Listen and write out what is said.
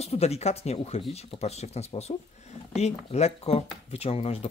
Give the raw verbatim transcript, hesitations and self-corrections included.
Prostu delikatnie uchylić, popatrzcie, w ten sposób i lekko wyciągnąć do